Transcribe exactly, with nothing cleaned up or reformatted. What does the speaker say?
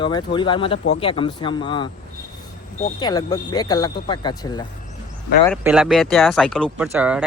તો અમે થોડી વારમાં તો પહોંચ્યા, કમસે કમ અ, પહોંચ્યા લગભગ બે કલાક તો પાક્કા છેલ્લા, બરાબર. પેલા બે ત્યાં સાયકલ ઉપર ચડાઈ.